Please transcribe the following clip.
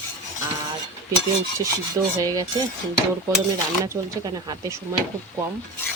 আর পেঁপে উচ্ছে সিদ্ধ হয়ে গেছে। জোর কদমে রান্না চলছে, কেন হাতে সময় খুব কম।